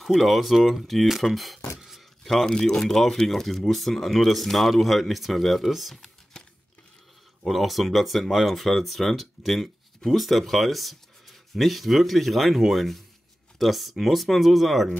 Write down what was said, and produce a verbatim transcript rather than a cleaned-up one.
Cool aus, so die fünf Karten, die oben drauf liegen auf diesen Boostern. Nur, dass Nadu halt nichts mehr wert ist. Und auch so ein Bloodstained Mire und Flooded Strand. Den Boosterpreis nicht wirklich reinholen. Das muss man so sagen.